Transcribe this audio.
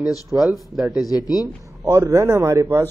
12 that is 18 और run हमारे पास।